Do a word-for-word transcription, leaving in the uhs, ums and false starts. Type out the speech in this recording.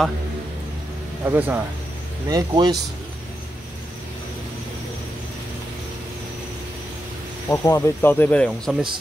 啊，阁啥？玫瑰石。我看欲到底欲来用啥物？